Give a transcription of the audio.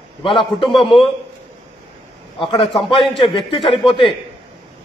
ఇవాళ కుటుంబము అక్కడ సంపాదించే వ్యక్తి చనిపోతే.